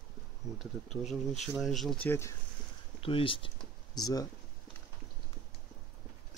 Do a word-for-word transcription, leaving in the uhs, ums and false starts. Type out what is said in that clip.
Вот это тоже начинает желтеть. То есть за